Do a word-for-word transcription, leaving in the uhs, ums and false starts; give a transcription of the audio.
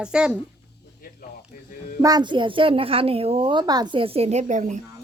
เส้น บ้านเสียเส้นนะคะนี่โอ้บ้านเสียเส้นเฮ็ดแบบนี้